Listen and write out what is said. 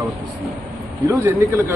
ప్రవర్తిస్తున్నారు. ఈరోజు ఎన్నికల